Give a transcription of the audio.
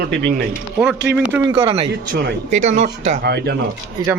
Tipping নাই। কোনো trimming trimming করা নাই। কিচ্ছু নাই। এটা নটটা। হ্যাঁ, এটা নট. এটা।